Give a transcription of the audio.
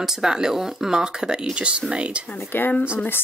Onto that little marker that you just made. And again on this